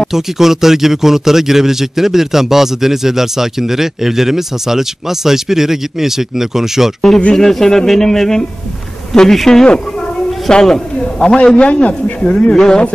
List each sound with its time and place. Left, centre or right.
0.1 s a man's voice: centre
7.3 s a man's voice: centre